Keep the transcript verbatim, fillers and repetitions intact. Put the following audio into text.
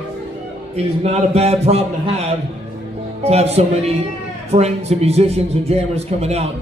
It is not a bad problem to have, to have so many friends and musicians and jammers coming out.